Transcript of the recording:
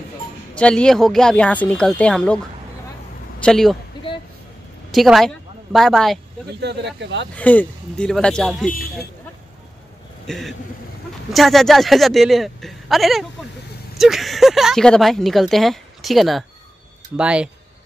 चलिए हो गया, अब यहाँ से निकलते हैं हम लोग। चलिए ठीक है भाई, बाय बाय। मिलते हैं ब्रेक के बाद। दिल वाला चाबी, जा जा जा जा जा दे ले। अरे अरे ठीक है तो भाई निकलते हैं, ठीक है ना, बाय।